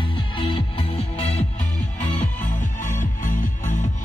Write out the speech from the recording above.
(no speech)